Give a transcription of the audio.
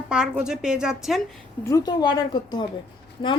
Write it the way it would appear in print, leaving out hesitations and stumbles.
পার গজে পেয়ে যাচ্ছেন। দ্রুত অর্ডার করতে হবে।